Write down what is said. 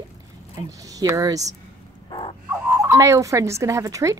And Hero's male friend is going to have a treat.